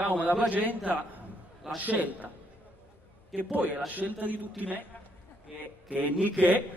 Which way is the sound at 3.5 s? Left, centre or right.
Right.